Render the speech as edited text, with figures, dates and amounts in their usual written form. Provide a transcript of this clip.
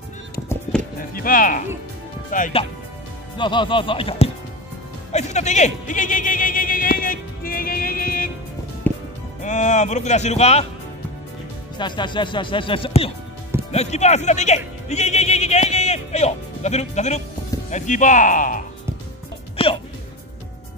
ナイスキーパー。さあ、いった。そうそうそうそう、いった。はい、すぐだっていけいけいけいけいけいけいけいけいけいけいけいけいけ。うん、ブロック出してるか。下下下下下下下。いいよ。ナイスキーパー、すぐだっていけいけいけいけいけいけいけいけ。はいよ、出せる出せる。ナイスキーパー。いいよ。